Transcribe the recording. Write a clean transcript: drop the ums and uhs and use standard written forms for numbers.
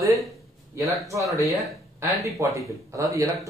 எலக்ட்ரானுடைய anti particle, அதாவது.